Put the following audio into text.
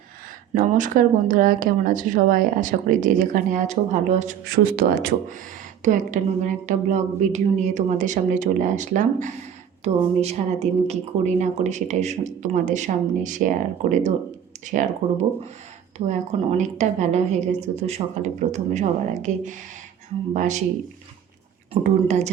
নমস্কার বন্ধুরা, কেমন আছো সবাই? আশা করি যে যেখানে আছো ভালো আছো, সুস্থ আছো। তো একটা নতুন একটা ব্লগ ভিডিও নিয়ে তোমাদের সামনে চলে আসলাম। তো আমি সারাদিন কি করি না করি সেটাই তোমাদের সামনে শেয়ার করব। তো এখন অনেকটা বেলা হয়ে গেছে। তো সকালে প্রথমে সবার আগে বাসি উঠোনটা।